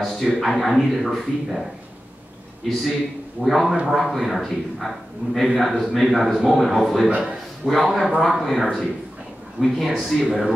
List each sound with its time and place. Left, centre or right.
0.0 s a man's voice: centre
7.1 s a man's voice: right
7.8 s a man's voice: centre